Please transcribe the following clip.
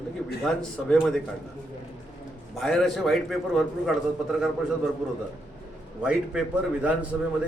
की विधानसभेमध्ये काढणार. बाहेर असे व्हाईट पेपर भरपूर काढतात, पत्रकार परिषद भरपूर होतात. व्हाईट पेपर विधानसभेमध्ये.